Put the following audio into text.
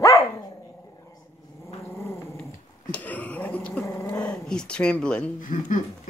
He's trembling.